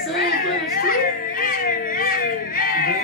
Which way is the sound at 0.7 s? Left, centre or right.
Left.